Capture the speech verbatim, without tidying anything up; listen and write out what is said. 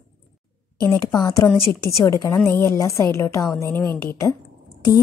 എന്നിട്ട് പാത്രം ഒന്ന് ചുറ്റിച്ച് കൊടുക്കണം, നെയ്യ് എല്ലാ സൈഡിലോട്ടും ആവുന്നതിന് വേണ്ടിയിട്ട്. തീ